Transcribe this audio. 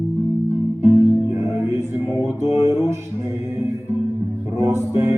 Я візьму той рушник, просте.